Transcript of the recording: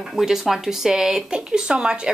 We just want to say thank you so much,